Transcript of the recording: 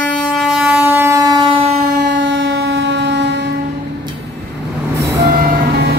(no speech)